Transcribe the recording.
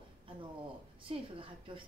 政府が発表した。